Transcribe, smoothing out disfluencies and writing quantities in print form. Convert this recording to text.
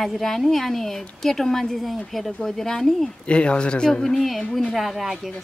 रानी अनि केटो मान्छे चाहिँ फेदो गोदिरानी। ए हजुर। त्यो पनि बुनेर राखेको।